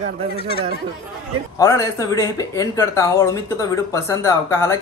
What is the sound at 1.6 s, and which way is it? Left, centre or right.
Speech, centre.